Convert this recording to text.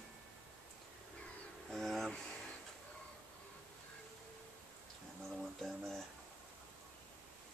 Another one down there.